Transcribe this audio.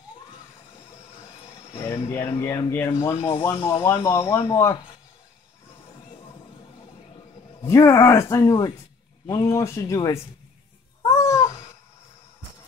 Get him, get him, get him, get him. One more, one more, one more, one more. Yes, I knew it. One more should do it. Ah!